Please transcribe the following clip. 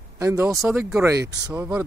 And also the grapes over